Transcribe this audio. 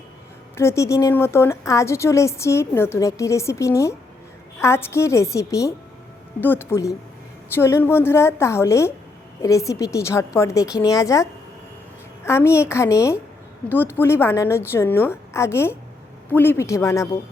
প্রতিদিনের মতন আজও চলে এসেছি নতুন একটি রেসিপি নিয়ে। আজকের রেসিপি দুধ পুলি। চলুন বন্ধুরা, তাহলে রেসিপিটি ঝটপট দেখে নেওয়া যাক। আমি এখানে দুধ পুলি বানানোর জন্য আগে পুলি পিঠে বানাবো।